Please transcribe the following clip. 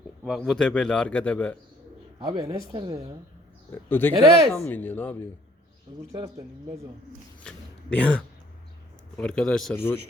Bak bu tepeli arka tepe. Abi Enes nerede ya? Enes! Öteki taraftan mı iniyor, ne yapıyor? Öbür taraftan inmez o. Diana. Arkadaşlar bu.